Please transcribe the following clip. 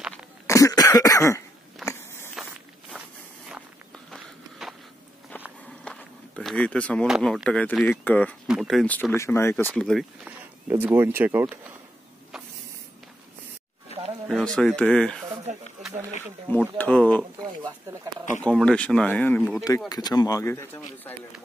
तर हे इथे समोर मला वाटतं काहीतरी एक मोठं इन्स्टॉलेशन आहे कसलं तरी. Let's go and check out. हे असं इथे मोठं अकॉमोडेशन आहे आणि बहुतेक ह्याच्या मागे.